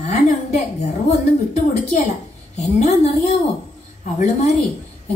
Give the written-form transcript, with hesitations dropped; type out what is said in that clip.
ഞാൻ അവന്റെ ഗർവൊന്നും വിട്ടുകൊടുക്കുകയല്ല. എന്നാന്നറിയാവോ, അവളുമാരെ.